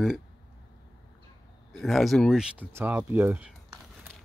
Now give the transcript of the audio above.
It hasn't reached the top yet.